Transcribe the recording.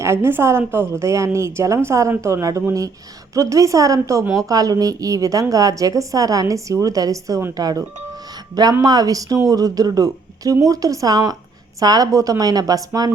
అగ్నిసారంతో హృదయాన్ని, జలం సారంతో నడుముని, పృథ్వీసారంతో మోకాళ్ళుని, ఈ విధంగా జగత్సారాన్ని శివుడు ధరిస్తూ ఉంటాడు. బ్రహ్మ, విష్ణువు, రుద్రుడు త్రిమూర్తులు సారభూతమైన భస్మాన్ని.